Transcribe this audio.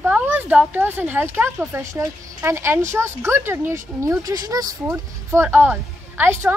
Empowers doctors and healthcare professionals and ensures good nutritious food for all. I strongly